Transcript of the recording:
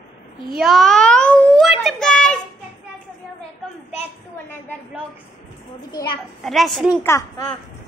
Yo, what's up guys? कैसे हैं सब लोग? Welcome back to another vlog. वो भी तेरा रेसलिंग का। हाँ।